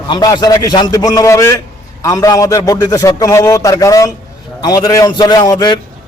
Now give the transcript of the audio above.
আমরা আশা রাখি শান্তিপূর্ণভাবে আমরা আমাদের ভোট দিতে সক্ষম হব। তার কারণ আমাদের এই অঞ্চলে আমাদের